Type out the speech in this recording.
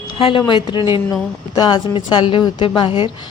Hello मैत्रिणींनो, तर आज मी चालले होते बाहेर.